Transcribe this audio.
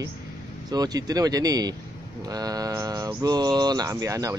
So cerita dia macam ni. Bro nak ambil anak.